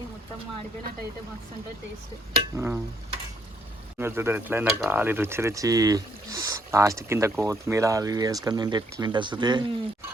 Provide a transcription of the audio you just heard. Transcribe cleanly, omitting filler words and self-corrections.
మొత్తం మాడిపోయినట్టు అయితే మస్తు ఉంటుంది టేస్ట్. ఇంకా చూడరు ఎట్లయినా కాలి రుచి రుచి లాస్ట్ కింద కొత్తిమీర అవి వేసుకొని తింటే ఎట్లుంటే వస్తుంది.